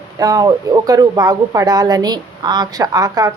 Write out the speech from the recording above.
ఒకరు బాగుపడాలని.